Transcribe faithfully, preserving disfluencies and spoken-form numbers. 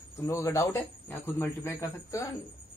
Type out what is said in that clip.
तुम लोग अगर डाउट है यहाँ खुद मल्टीप्लाई कर सकते हो।